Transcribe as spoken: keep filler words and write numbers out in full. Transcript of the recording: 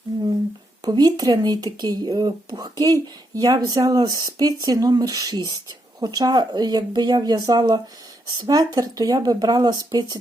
повітряний, такий пухкий, я взяла спиці номер шість. Хоча, якби я в'язала светр, то я би брала спиці.